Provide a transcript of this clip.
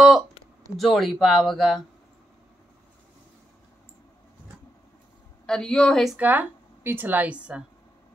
झोली पै आवेगा। और यो है इसका पिछला हिस्सा।